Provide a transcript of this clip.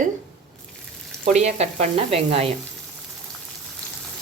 பொடியாக கட் பண்ண வெங்காயம்.